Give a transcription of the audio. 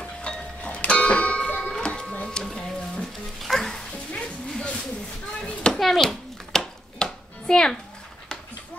Sammy. Sam.